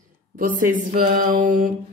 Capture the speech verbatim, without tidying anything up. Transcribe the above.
Vocês vão